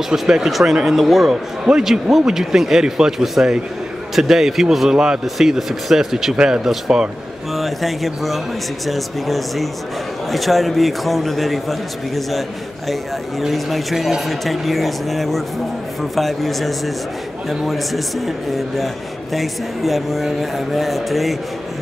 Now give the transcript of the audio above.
Respected trainer in the world. What would you think Eddie Futch would say today if he was alive to see the success that you've had thus far? Well, I thank him for all my success because I try to be a clone of Eddie Futch because I you know, he's my trainer for 10 years, and then I worked for 5 years as his number one assistant, and thanks to Eddie, I'm where I'm at today.